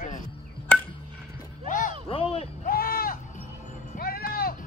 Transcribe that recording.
Roll it. Run it out.